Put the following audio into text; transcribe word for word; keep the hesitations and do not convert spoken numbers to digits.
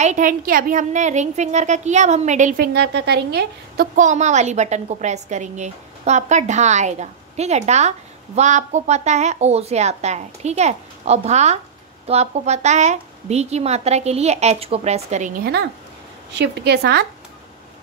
Right hand की अभी हमने रिंग फिंगर का किया, अब हम मिडिल फिंगर का करेंगे तो कॉमा वाली बटन को प्रेस करेंगे तो आपका ढा आएगा, ठीक है। ढा वा आपको पता है ओ से आता है, ठीक है। और भा तो आपको पता है भी की मात्रा के लिए एच को प्रेस करेंगे, है ना, शिफ्ट के साथ।